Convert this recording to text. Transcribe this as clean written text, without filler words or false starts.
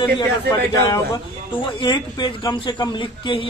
भी अगर पढ़ के आया होगा तो वो एक पेज कम से कम लिख के ही।